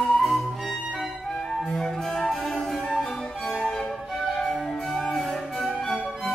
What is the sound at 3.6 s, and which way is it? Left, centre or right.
Music, centre.